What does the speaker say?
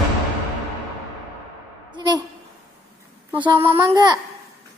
Sini. Mau sama mama nggak?